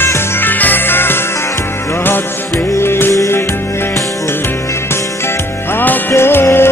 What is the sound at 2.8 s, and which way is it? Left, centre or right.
Music, left.